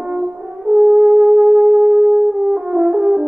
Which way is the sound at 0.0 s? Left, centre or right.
Centre.